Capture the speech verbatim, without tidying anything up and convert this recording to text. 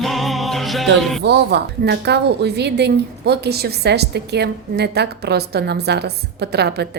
До Львова. На каву у Відень поки що все ж таки не так просто нам зараз потрапити.